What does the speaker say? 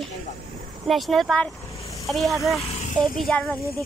National park. अभी हमें एक भी जानवर नहीं दिख।